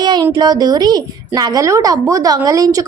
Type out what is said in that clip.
ఇంట్లో దూరి నగలు డబ్బు దొంగలించు.